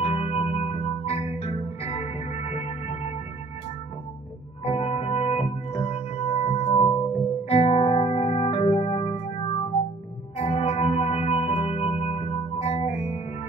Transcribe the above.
(no speech)